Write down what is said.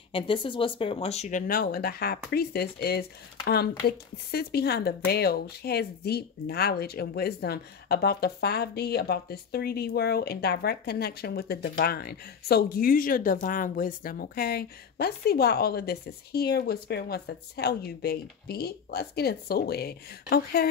And this is what Spirit wants you to know. And the High Priestess is sits behind the veil. She has deep knowledge and wisdom about the 5D, about this 3D world, and direct connection with the divine. So use your divine wisdom, okay? Let's see why all of this is here, what Spirit wants to tell you, baby. Let's get into it, okay?